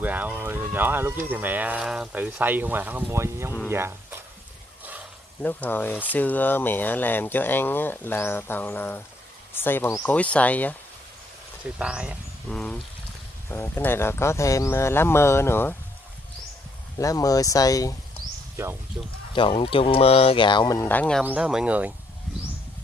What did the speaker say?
Gạo hồi nhỏ lúc trước thì mẹ tự xay không à, không có mua giống giờ. Lúc hồi xưa mẹ làm cho ăn á, là toàn là xay bằng cối xay á. Xay tay á. Ừ. Cái này là có thêm lá mơ nữa. Lá mơ xay trộn chung mơ gạo mình đã ngâm đó mọi người.